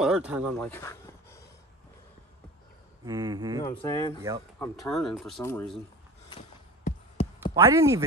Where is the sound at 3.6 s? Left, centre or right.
Centre.